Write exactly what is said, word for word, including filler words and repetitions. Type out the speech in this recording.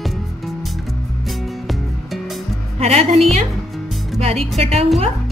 हरा धनिया बारीक कटा हुआ।